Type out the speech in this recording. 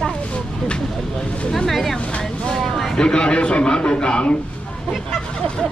他买两盘。你讲彼蒜盘无仝。